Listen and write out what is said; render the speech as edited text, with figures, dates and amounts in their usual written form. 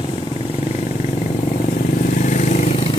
(no speech)